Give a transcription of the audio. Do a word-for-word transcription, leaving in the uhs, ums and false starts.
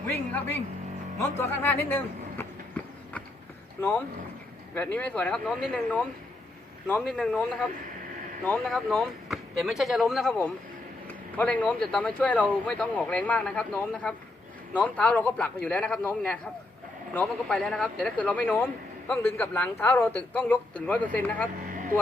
วิ่งครับวิ่งโน้มตัวข้างหน้านิดนึง โน้ม แบบนี้ไม่สวยนะครับโน้มนิดนึงโน้ม โน้มนิดนึงโน้มนะครับ โน้มนะครับโน้มแต่ไม่ใช่จะล้มนะครับผม เพราะแรงโน้มจะทำให้ช่วยเราไม่ต้องออกแรงมากนะครับโน้มนะครับ โน้มเท้าเราก็ผลักไปอยู่แล้วนะครับโน้มเนี่ยครับ โน้มมันก็ไปแล้วนะครับ แต่ถ้าเกิดเราไม่โน้มต้องดึงกับหลังเท้าเราตึงต้องยกถึงร้อยเปอร์เซ็นต์นะครับตัว